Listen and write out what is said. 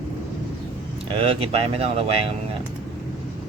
เออ กินไปไม่ต้องระแวงมึงอะ